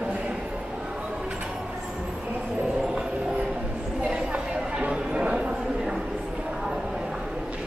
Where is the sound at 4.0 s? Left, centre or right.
Centre.